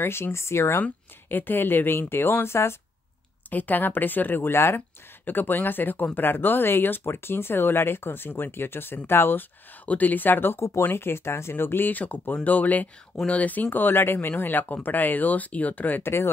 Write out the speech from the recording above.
Nourishing Serum. Este es el de 20 onzas. Están a precio regular. Lo que pueden hacer es comprar dos de ellos por $15 con 58 centavos. Utilizar dos cupones que están haciendo glitch o cupón doble. Uno de $5 menos en la compra de dos y otro de $3.